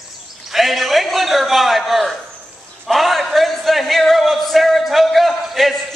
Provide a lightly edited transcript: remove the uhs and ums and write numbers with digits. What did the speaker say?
A New Englander by birth. My friends, the hero of Saratoga is